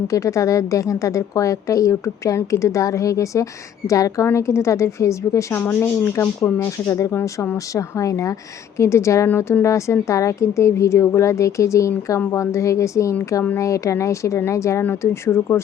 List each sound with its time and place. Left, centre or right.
0.1 s a woman's voice: left
4.3 s a woman's voice: left
5.5 s speech: left
6.4 s a woman's voice: left